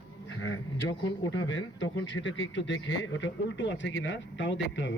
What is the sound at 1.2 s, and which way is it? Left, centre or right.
Speech, left.